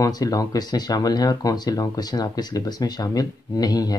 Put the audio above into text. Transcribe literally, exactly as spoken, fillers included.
कौन से long question शामिल हैं और कौन से लॉन्ग क्वेश्चन आपके सिलेबस में शामिल नहीं है।